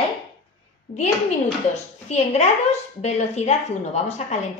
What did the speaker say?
10 minutos, 100 grados, velocidad 1. Vamos a calentar.